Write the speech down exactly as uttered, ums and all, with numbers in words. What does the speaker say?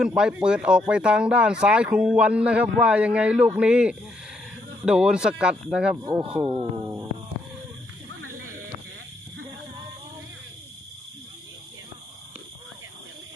ขึ้นไปเปิดออกไปทางด้านซ้ายครูวันนะครับ ว่ายังไงลูกนี้ โดนสกัดนะครับ โอ้โห